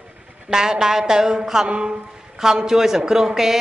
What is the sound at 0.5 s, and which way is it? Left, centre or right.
A man's voice, centre.